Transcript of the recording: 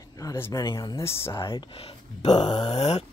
Not as many on this side, but